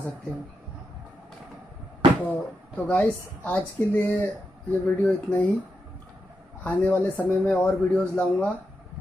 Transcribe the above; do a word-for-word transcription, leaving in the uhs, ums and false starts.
सकते हो। तो तो गाइस आज के लिए ये वीडियो इतना ही। आने वाले समय में और वीडियोस लाऊंगा।